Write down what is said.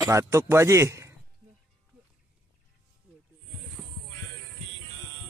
Batuk Bu Haji.